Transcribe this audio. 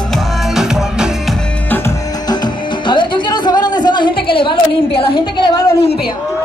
A ver, yo quiero saber dónde está la gente que le va a la Olimpia, la gente que le va a la Olimpia.